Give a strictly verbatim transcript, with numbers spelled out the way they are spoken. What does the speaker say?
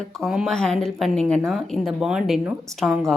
காமாக ஹேண்டில் பண்ணிங்கன்னா இந்த பாண்ட் இன்னும் ஸ்ட்ராங் ஆகும்.